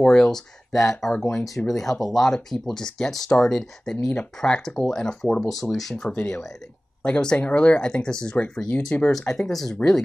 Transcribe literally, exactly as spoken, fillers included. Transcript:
Tutorials that are going to really help a lot of people just get started that need a practical and affordable solution for video editing. Like I was saying earlier, I think this is great for YouTubers. I think this is really